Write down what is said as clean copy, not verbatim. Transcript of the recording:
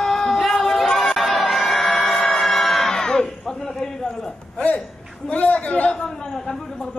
பசங்களை கை வைக்கிறாங்கல்ல? கம்ப்யூட்டர் பக்கத்துல.